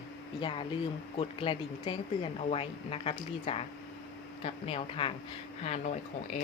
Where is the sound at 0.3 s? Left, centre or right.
Centre.